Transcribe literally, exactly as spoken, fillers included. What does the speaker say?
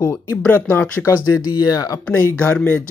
को इबरतनाक शिकस्त दे दी है अपने ही घर में।